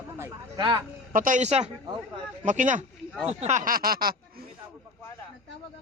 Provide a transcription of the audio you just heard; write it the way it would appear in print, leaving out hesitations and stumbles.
Patay isa. Makina.